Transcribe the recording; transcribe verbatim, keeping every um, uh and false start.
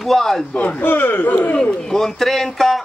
Gualdo con trenta.